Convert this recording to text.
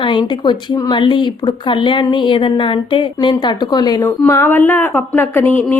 ఆ ఇంటికి వచ్చి మళ్ళీ ఇప్పుడు కళ్యాణ్ని ఏదన్నా అంటే నేను తట్టుకోలేను. మా వల్ల స్వప్నక్కని నీ